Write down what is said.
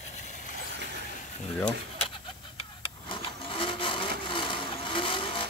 There we go.